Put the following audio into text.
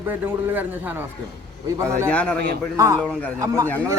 ഏറ്റവും കൂടുതൽ കരഞ്ഞ ഷാനവാസ്ക്കാണ്. ഈ പറഞ്ഞ ഞാൻ ഇറങ്ങിയപ്പോഴും നല്ലോണം കരഞ്ഞു. അപ്പൊ ഞങ്ങൾ.